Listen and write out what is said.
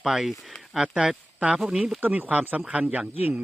ไปแต่ตาพวกนี้ก็มีความสำคัญอย่างยิ่ง